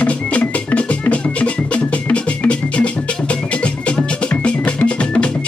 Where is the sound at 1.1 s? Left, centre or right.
Left.